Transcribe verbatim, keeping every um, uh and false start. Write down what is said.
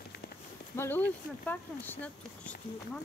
Malou heeft me een paar keer een snap toegestuurd, man.